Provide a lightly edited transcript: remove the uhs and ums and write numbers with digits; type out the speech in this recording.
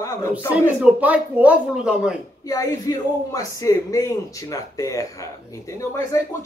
O sêmen do pai com o óvulo da mãe. E aí virou uma semente na terra, entendeu? Mas aí